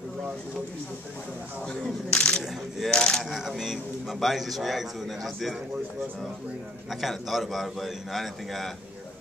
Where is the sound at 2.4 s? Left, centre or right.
Centre.